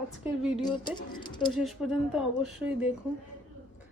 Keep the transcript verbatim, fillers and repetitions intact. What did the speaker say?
আজকের ভিডিওতে, তো শেষ পর্যন্ত অবশ্যই দেখো।